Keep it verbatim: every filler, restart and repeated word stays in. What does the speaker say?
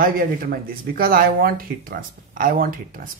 Why we have determined this? Because I want heat transfer. I want heat transfer.